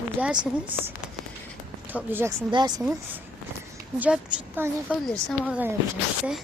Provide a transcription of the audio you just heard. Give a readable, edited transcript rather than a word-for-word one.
Derseniz, toplayacaksın derseniz CapCut'tan yapabilirsem oradan yapacağım size.